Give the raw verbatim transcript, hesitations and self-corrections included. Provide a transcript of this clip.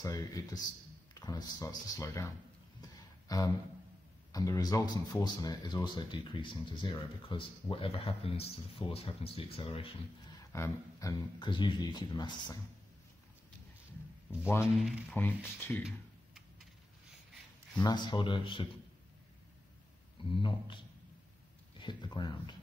So it just kind of starts to slow down. Um, and the resultant force on it is also decreasing to zero, because whatever happens to the force happens to the acceleration, um, and 'cause usually you keep the mass the same. one point two. The mass holder should not hit the ground.